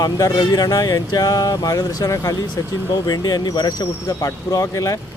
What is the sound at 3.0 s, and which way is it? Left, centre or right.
Speech, left.